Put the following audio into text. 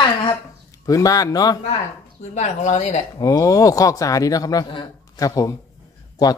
านนะครับ พื้นบ้านเนาะ พื้นบ้านของเรานี่แหละ โอ้คอกสะอาดดีนะครับเนาะ ครับผม